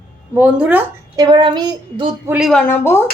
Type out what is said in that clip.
বন্ধুরা, এবার আমি দুধ পুলি বানাবো।